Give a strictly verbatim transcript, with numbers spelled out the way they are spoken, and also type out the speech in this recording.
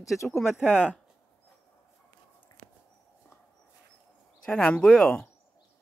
진짜 조그맣다. 잘 안 보여.